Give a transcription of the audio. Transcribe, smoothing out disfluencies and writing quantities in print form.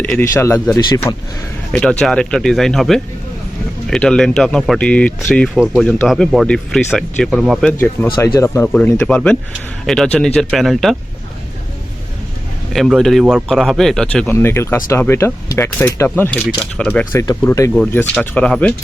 Erisha luxury chiffon. এটা হচ্ছে আরেকটা ডিজাইন হবে। এটার লেন্থটা আপনার 43-4 পর্যন্ত হবে। Body free size, যে কোনো মাপের যে কোনো সাইজের আপনারা করে নিতে পারবেন। এটা হচ্ছে নিচের প্যানেলটা, এমব্রয়ডারি ওয়ার্ক করা হবে। এটা হচ্ছে নেকের কাজটা হবে। এটা ব্যাক সাইডটা আপনার হেভি কাজ করা, ব্যাক সাইডটা পুরোটাই গর্জিয়াস কাজ করা হবে।